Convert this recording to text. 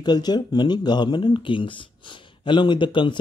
Agriculture, money, government and kings. Along with the concept.